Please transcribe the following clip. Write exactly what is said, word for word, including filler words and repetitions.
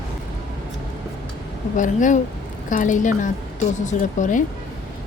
இப்போ பாருங்கள், காலையில் நான் தோசை சுட போகிறேன்.